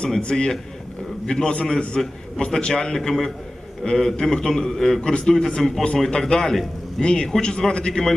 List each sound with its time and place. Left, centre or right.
0.2 s a man's voice: left
2.0 s a man's voice: centre